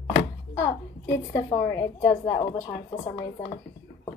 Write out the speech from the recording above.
Oh, it's the phone. It does that all the time for some reason.